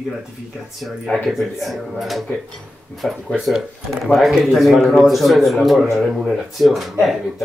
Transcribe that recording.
Gratificazione, di anche per, ma anche, infatti questo è, cioè, ma anche di svalorizzazione del lavoro, la remunerazione.